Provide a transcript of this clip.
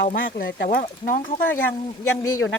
มากเลย แต่ว่าน้องเขาก็ยังดีอยู่นะ